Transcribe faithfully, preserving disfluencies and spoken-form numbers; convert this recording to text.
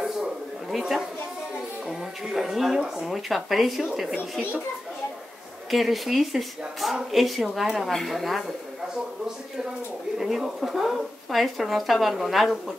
Olguita, con mucho cariño, con mucho aprecio, te felicito que recibiste ese hogar abandonado. Le digo, pues no, maestro, no está abandonado porque